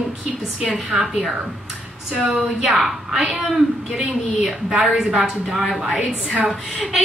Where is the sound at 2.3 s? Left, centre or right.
Centre.